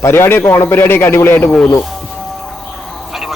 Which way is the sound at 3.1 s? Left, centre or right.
Centre.